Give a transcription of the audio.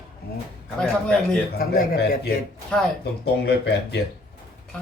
ไปครั้งแรกเลย ครั้งแรกเนี่ย 87 ใช่ ตรงๆเลย 87